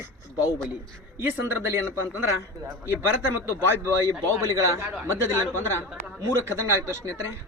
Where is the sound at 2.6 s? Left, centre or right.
Right.